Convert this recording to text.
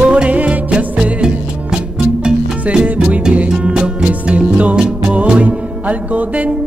Por ella sé muy bien lo que siento hoy, algo dentro.